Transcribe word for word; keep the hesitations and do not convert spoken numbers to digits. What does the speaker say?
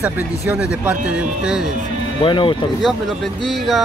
Bendiciones de parte de ustedes. Bueno, Gustavo. Que Dios me los bendiga.